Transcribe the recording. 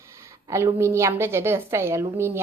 อลูมิเนียมเด้อจ้ะเด้อใส่อลูมิเนียม